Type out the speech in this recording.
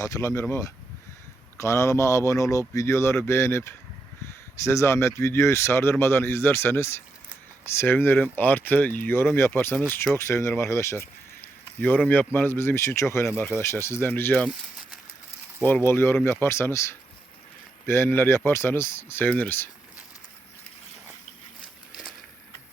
Hatırlamıyorum ama kanalıma abone olup videoları beğenip size zahmet videoyu sardırmadan izlerseniz sevinirim. Artı yorum yaparsanız çok sevinirim arkadaşlar. Yorum yapmanız bizim için çok önemli arkadaşlar. Sizden ricam bol bol yorum yaparsanız, beğeniler yaparsanız seviniriz.